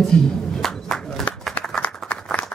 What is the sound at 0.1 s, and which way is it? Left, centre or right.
Speech, left.